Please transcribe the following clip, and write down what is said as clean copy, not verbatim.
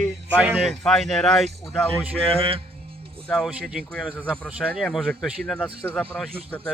Fajny, fajny rajd, udało się. Udało się, dziękujemy za zaproszenie. Może ktoś inny nas chce zaprosić, to też.